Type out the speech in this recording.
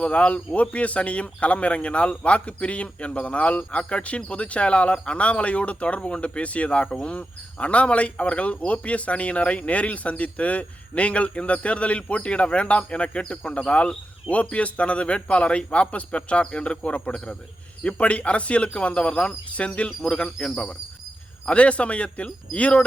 OPS அணியும் களமிறங்கினால் வாக்கு பிரியும் என்பதனால் அக்கட்சியின் பொதுச் செயலாளர் அண்ணாமலையோடு தொடர்பு கொண்டு பேசியதாகவும், அண்ணாமலை அவர்கள் ஓபிஎஸ் அணியினரை நேரில் சந்தித்து நீங்கள் இந்த தேர்தலில் போட்டியிட வேண்டாம் என கேட்டுக்கொண்டதால் ஓபிஎஸ் தனது வேட்பாளரை வாபஸ் பெற்றார் என்று கூறப்படுகிறது. இப்படி அரசியலுக்கு வந்தவர்தான் செந்தில் முருகன் என்பவர். அதே சமயத்தில் ஈரோடு